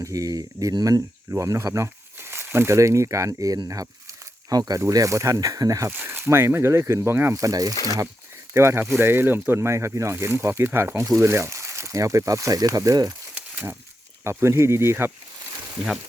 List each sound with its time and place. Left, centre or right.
0.0 s speech: right
1.4 s speech: right
2.1 s speech: right
3.7 s a sound: right
4.8 s speech: right
5.9 s speech: right
7.3 s speech: right
8.5 s speech: right
14.3 s speech: right